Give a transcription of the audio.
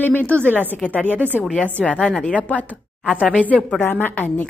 Elementos de la Secretaría de Seguridad Ciudadana de Irapuato, a través del programa Anexo.